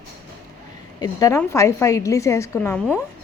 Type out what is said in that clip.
ఇద్దరం 5 5 ఇడ్లీస్ వేసుకున్నాము.